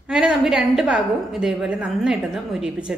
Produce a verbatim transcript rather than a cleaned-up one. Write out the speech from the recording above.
അങ്ങനെ നമുക്ക് രണ്ട് ഭാഗവും ഇതേപോലെ നന്നായിട്ടൊന്ന് മൊരിയിപ്പിച്ചെടുക്കാം.